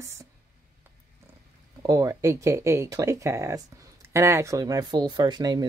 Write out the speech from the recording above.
Or AKA Clay Cass. And actually, my full first name